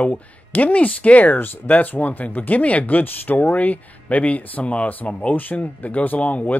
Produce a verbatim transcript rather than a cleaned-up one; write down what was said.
Give me scares, that's one thing, but give me a good story, maybe some uh, some emotion that goes along with